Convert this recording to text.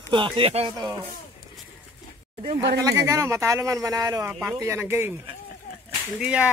Ayan ito. Talagang gano'n, matalo man, manalo, parte yan ng game. Hindi.